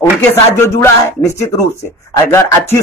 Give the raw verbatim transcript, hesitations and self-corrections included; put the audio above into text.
उनके साथ जो जुड़ा है निश्चित रूप से अगर अच्छी।